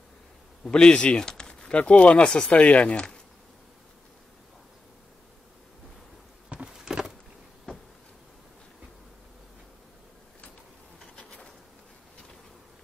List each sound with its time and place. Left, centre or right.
0.7 s speech: centre
6.7 s a sound: centre
11.1 s bee: centre